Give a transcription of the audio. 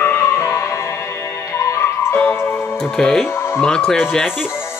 Okay, Moncler jacket.